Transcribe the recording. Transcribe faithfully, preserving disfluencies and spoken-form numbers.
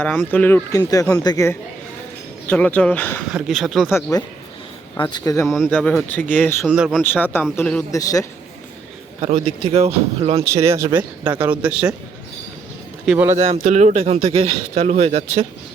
আর Amtali root কিন্তু এখন থেকে চলাচল আর কি সচল থাকবে। আজকে যেমন যাবে হচ্ছে গিয়ে সুন্দরবন সাত আমতলীর উদ্দেশ্যে, আর ওই দিক থেকেও লঞ্চ ছেড়ে আসবে ঢাকার উদ্দেশ্যে। কি বলা যায়, আমতলী রুট এখন থেকে চালু হয়ে যাচ্ছে।